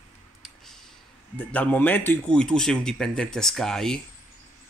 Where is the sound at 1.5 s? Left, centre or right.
Centre.